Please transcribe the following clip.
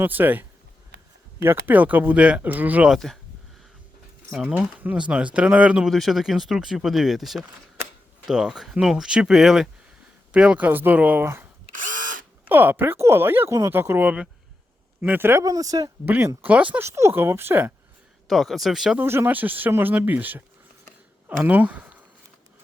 Цей. Як пилка буде жужжати. А ну, не знаю. Треба, напевно, буде все-таки інструкцію подивитися. Так, ну, вчепили. Пилка здорова. А, прикол, а як воно так робить? Не треба на це? Блін, класна штука взагалі. Так, а це вся довжина, чи ще можна більше? А ну.